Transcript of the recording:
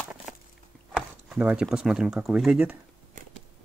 Давайте посмотрим, как выглядит.